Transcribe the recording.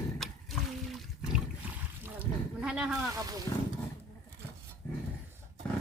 Manhana nga kabuo.